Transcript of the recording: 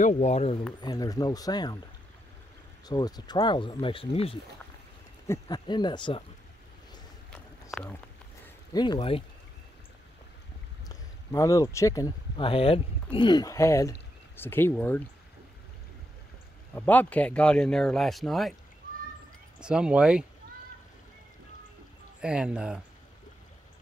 Water and there's no sound. So it's the trials that makes the music. Isn't that something? So anyway, my little chicken I had, it's the key word. A bobcat got in there last night some way and